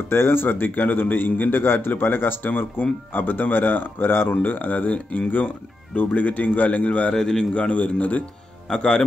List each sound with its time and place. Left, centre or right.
0.1 s a man's voice: left
4.4 s speech: left
7.2 s a man's voice: centre
7.5 s speech: left
8.6 s speech: centre